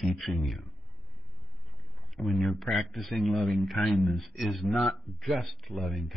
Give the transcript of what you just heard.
Teaching you. When you're practicing loving kindness is not just loving.